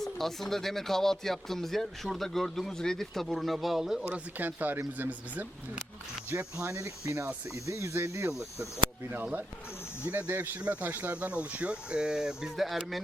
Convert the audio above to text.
Aslında demin kahvaltı yaptığımız yer şurada gördüğümüz Redif taburuna bağlı. Orası kent tarihi müzemiz bizim. Cephanelik binası idi. 150 yıllıktır o binalar. Yine devşirme taşlardan oluşuyor. Bizde Ermeni